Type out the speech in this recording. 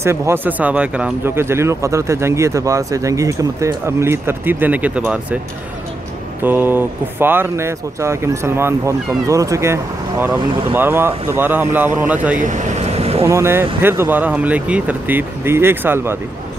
से बहुत से सहाबा कराम जो कि जलील क़दर थे जंगी एतबार से, जंगी हिकमत अमली तरतीब देने के एतबार से, तो कुफ़ार ने सोचा कि मुसलमान बहुत कमज़ोर हो चुके हैं और अब उनको दोबारा हमलावर होना चाहिए। तो उन्होंने फिर दोबारा हमले की तरतीब दी एक साल बाद ही।